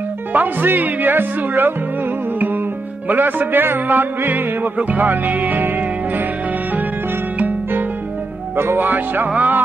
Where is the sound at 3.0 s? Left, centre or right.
Right.